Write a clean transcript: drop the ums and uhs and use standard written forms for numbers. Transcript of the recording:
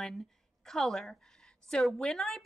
Color. So when I